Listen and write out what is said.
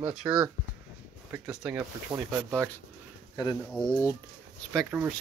Not sure. Picked this thing up for 25 bucks. Had an old Spektrum.